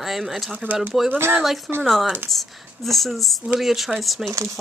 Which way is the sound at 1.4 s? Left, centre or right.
Centre.